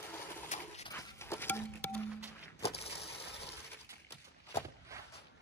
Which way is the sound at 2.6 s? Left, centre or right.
Left.